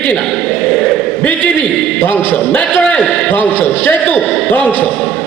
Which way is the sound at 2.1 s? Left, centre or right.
Left.